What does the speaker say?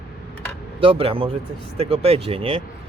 Dobra, może coś z tego będzie, nie?